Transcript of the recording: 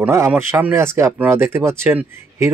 না। আমার সামনে আজকে আপনারা দেখতে পাচ্ছেন হিরো।